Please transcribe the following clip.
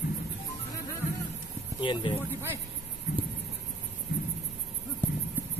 Ngen Veng.